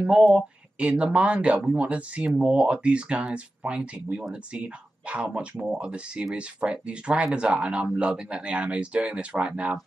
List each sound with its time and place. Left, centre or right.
0.3 s speech: right